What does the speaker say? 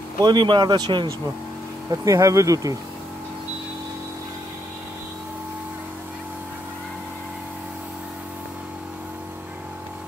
कोई नहीं बनाता 6 इंच में इतनी हैवी ड्यूटी।